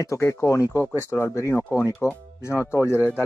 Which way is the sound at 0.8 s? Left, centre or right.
Left.